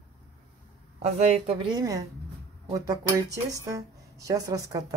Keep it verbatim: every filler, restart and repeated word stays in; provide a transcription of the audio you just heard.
А за это время вот такое тесто сейчас раскатаю.